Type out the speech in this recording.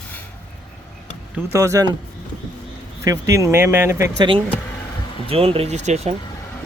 2015 May manufacturing, June registration.